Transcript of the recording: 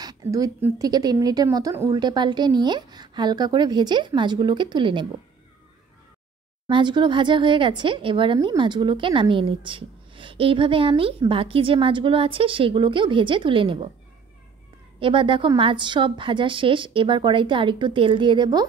2 থেকে 3 মিনিটের মতন উল্টে পাল্টে নিয়ে হালকা করে ভেজে মাছগুলোকে তুলে নেব। মাছগুলো ভাজা হয়ে গেছে, এবার আমি মাছগুলোকে নামিয়ে নিচ্ছি। এইভাবে আমি বাকি যে মাছগুলো আছে সেগুলোকেও ভেজে তুলে নেব। এবার দেখো মাছ সব ভাজা শেষ। এবার কড়াইতে আরেকটু তেল দিয়ে দেব।